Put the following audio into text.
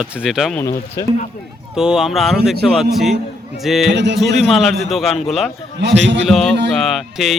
যেটা মনে হচ্ছে। তো আমরা আরো দেখতে পাচ্ছি যে চুড়ি মালার যে দোকানগুলা সেইগুলো সেই।